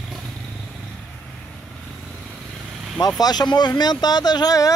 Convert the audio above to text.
Uma faixa movimentada já é.